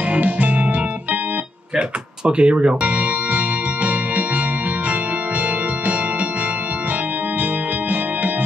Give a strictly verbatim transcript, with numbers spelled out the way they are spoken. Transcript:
Okay. Okay, here we go.